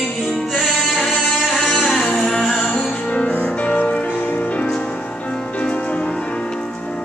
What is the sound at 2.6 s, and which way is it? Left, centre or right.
Music, left.